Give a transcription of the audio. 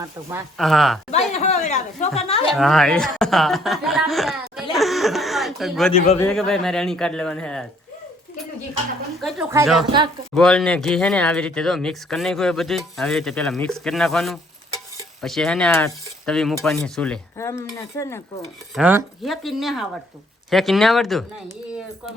હા. બાઈને હવા આવે, છોકરાને આવે. હા, ગોદી બાબી કે ભાઈ મારે અણી કાઢ લેવાની હે. કેટલું ખાઈ જો ગોળ ને ઘી છે ને આવી રીતે જો મિક્સ કરી નાખ્યું એ બધું. આવી રીતે પેલા મિક્સ કરી નાખવાનું, પછી હે ને આ તવી મૂકવાની છે ચૂલે. અમને છે ને હા. હેકીને નહીં આવડતું. શેકીને ના આવડતું? નહીં, એ કોઈ.